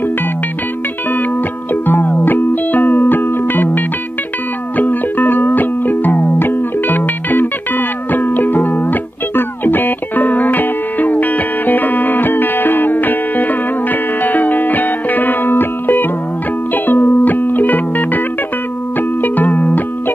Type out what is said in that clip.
(no speech)